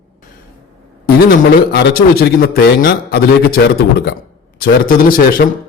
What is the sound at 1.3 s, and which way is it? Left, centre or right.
A man's voice, left.